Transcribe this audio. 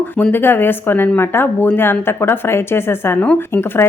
ముందుగా వేసుకొని అనమాట బూందీ అంతా కూడా ఫ్రై చేసేసాను. ఇంకా ఫ్రై